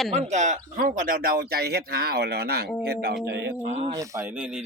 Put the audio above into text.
มันก็เฮาก็เดาๆใจเฮ็ดหาเอาแล้วนางเฮ็ดเดาใจเฮ็ดหาเฮ็ดไปเร